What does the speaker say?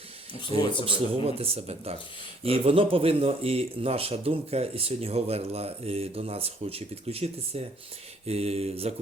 Обслуговувати себе. Обслуговувати себе, так. І воно повинно, і наша думка, і сьогодні Говерла до нас хоче підключитися.